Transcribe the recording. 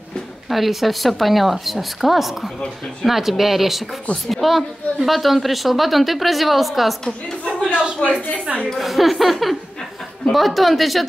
Алиса все поняла, всю сказку. На тебе орешек вкусный. О, Батон пришел. Батон, ты прозевал сказку. Батон, ты что?